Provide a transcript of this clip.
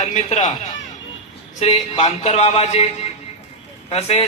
मित्र श्री बांदकर बाबाजी, तसेच.